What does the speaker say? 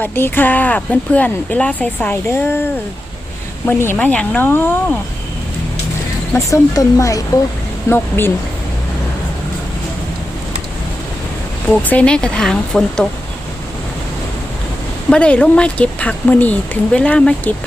วัสดีค่ะเพื่อนๆ เวลาสายๆเด้อ มื้อนี้มาหยังน้อ มาส้มต้นไม้โอ้นกบิน ปลูกใส่ในกระถางฝนตก บ่ได้ลงมาเก็บผักมื้อนี้ถึงเวลามาเก็บ